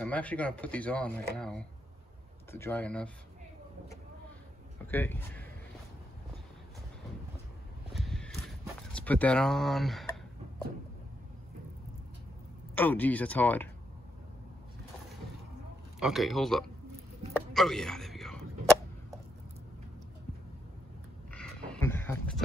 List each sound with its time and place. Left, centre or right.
0.0 s speech: centre
4.9 s speech: centre
7.9 s horse: centre
8.9 s speech: centre
12.7 s speech: centre
16.0 s speech: centre
17.3 s a sound: centre
21.3 s a sound: centre